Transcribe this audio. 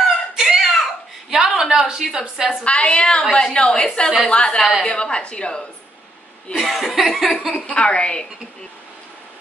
Damn! Y'all don't know. She's obsessed with this I am, shit. Like, but no, it says a lot that I would give up hot Cheetos. Yeah. All right.